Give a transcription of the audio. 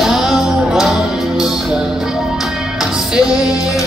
Now I stay.